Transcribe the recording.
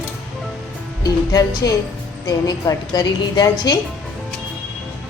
ડીંઠલ છે તેને કટ કરી લીધા છે.